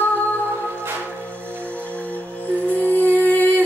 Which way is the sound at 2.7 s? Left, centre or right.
Left.